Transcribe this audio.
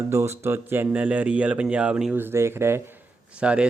دوستو، channel real Punjab news دیکھ رہے سارے۔